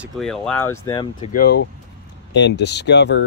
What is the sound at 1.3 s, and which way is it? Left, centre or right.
Speech, left.